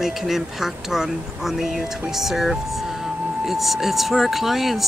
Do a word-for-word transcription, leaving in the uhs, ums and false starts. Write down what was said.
Make an impact on, on the youth we serve. Um, it's, it's for our clients.